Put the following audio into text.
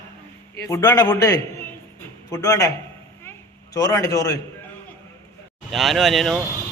Food വേണ്ട, food വേണ്ടേ? ചോറ് വേണ്ടേ? ചോറ്. ഞാനും അനിയനും.